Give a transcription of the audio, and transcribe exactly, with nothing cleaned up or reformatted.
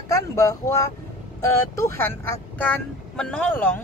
Kan bahwa uh, Tuhan akan menolong.